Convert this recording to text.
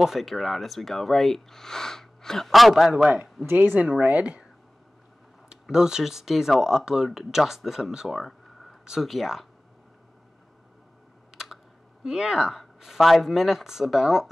We'll figure it out as we go, right? Oh, by the way, days in red, those are just days I'll upload just The Sims 4. So, yeah. Yeah. 5 minutes about.